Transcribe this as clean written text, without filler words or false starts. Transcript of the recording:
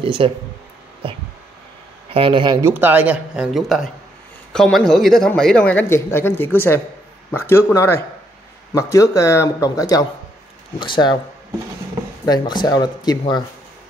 Chị xem. Đây. Hàng này hàng vuốt tay nha, hàng vuốt tay, không ảnh hưởng gì tới thẩm mỹ đâu nha các anh chị. Đây các anh chị cứ xem mặt trước của nó đây, mặt trước một đồng cá trâu, mặt sau đây, mặt sau là chim hoa.